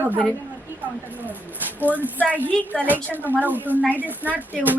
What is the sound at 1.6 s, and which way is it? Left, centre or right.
A woman's voice, right.